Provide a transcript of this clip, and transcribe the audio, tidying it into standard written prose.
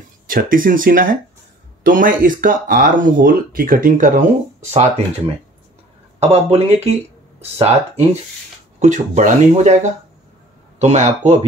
36 inch सीना है, तो मैं इसका आर्म होल की कटिंग कर रहा हूं 7 इंच में। अब आप बोलेंगे कि 7 इंच कुछ बड़ा नहीं हो जाएगा, तो मैं आपको अभी